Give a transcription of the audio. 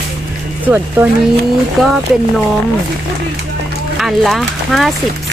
ส่วนตัวนี้ก็เป็นนม อันละ 50